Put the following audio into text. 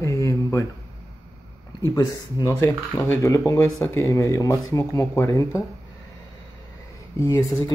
Bueno, y pues no sé, yo le pongo esta que me dio máximo como 40. Y esta sí que